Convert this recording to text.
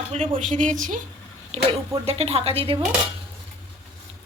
সবগুলো বসিয়ে দিয়েছি। এবার উপর দিয়ে একটা ঢাকা দিয়ে দেবো।